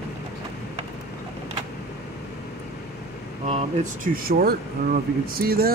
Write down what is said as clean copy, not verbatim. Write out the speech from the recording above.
It's too short. I don't know if you can see that.